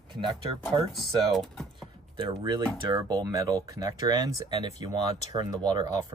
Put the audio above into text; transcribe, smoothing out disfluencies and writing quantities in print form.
connector parts. So they're really durable metal connector ends. And if you want to turn the water off